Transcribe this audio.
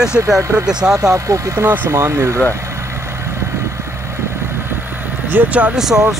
इस ट्रैक्टर के साथ आपको कितना सामान मिल रहा है। ये 40 हॉर्स।